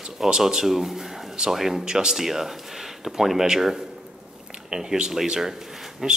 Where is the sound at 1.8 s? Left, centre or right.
Right.